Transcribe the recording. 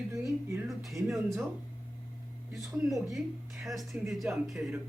기둥이 일로 되면서 이 손목이 캐스팅 되지 않게 이렇게.